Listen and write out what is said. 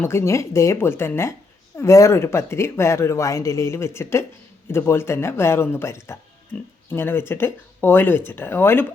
നമുക്കിനി ഇതേപോലെ തന്നെ വേറൊരു പത്തിരി വേറൊരു വാഴന്റെ ഇലയിൽ വെച്ചിട്ട് ഇതുപോലെ തന്നെ വേറൊന്ന് പരത്താം. ഇങ്ങനെ വെച്ചിട്ട് ഓയിൽ.